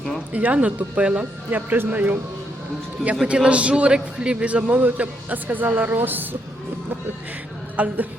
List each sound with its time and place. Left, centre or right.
0.3 s a man's voice: right
3.2 s a man's voice: centre; by 6.2 s right
7.8 s a man's voice: right